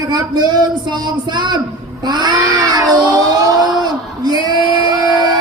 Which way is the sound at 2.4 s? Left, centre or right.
Right.